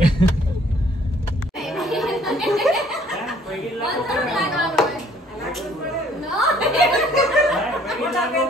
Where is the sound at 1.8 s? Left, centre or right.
Centre.